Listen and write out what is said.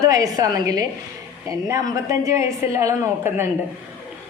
വയസ്സാണെങ്കിൽ എന്നെ 55 വയസ്സുള്ള ആൾ നോക്കുന്നുണ്ട്.